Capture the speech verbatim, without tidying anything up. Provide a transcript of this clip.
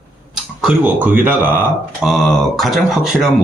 그리고 거기다가 어, 가장 확실한.